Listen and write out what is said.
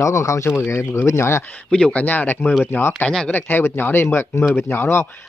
Đó, còn không xong rồi gửi bịch nhỏ nha. Ví dụ cả nhà đặt 10 bịch nhỏ, cả nhà cứ đặt theo bịch nhỏ đi, 10 bịch nhỏ đúng không?